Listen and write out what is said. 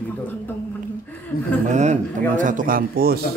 Temen satu kampus.